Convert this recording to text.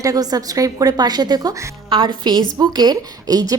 Subscribe করে পাশে থেকো। আর ফেসবুকের এই যে